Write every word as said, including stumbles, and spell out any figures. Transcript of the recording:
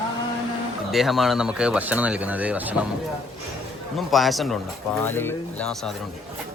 ഇദ്ദേഹമാണ് നമുക്ക് ഭക്ഷണം നൽകുന്നത്. ഭക്ഷണം ഒന്നും പായസം ഉണ്ട്, പാല്, എല്ലാ സാധനവും ഉണ്ട്.